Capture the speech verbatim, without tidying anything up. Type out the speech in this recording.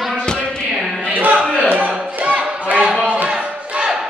Much as I can, and still I vomit.